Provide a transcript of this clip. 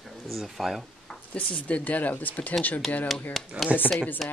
This is a file? This is the Dedo, this potential Dedo here. I'm going to save his ass.